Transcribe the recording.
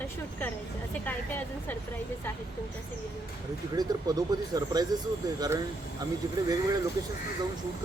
Shoot करायचे, असे काय काय अजून सरप्राईजेस आहेत तुमच्या सिरियलमध्ये? अरे, तिकडे तर पदोपदी सरप्राईजेस होते, कारण आम्ही तिकडे वेगवेगळ्या लोकेशन्सना जाऊन शूट.